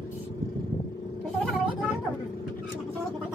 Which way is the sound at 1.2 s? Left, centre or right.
Centre.